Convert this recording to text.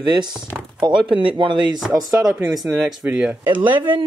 This, I'll open one of these, I'll start opening this in the next video. 11